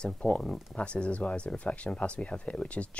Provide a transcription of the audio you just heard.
Important passes as well as the reflection pass we have here, which is